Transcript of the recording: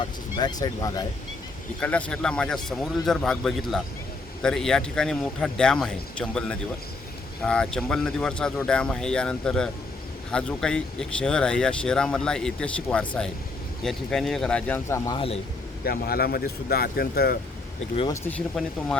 Back side भाग आहे. इकडल्या साईडला माझ्या समोरील जर भाग बघितला तर या ठिकाणी मोठा डॅम आहे चंबल नदीवर. हा चंबल नदीवरचा जो डॅम आहे, यानंतर हा जो काही एक शहर आहे, या शहरामधला ऐतिहासिक वारसा आहे. या ठिकाणी एक राजांचा महाल आहे. त्या महालामध्ये सुद्धा अत्यंत एक व्यवस्थिशीरपणे तो महाल.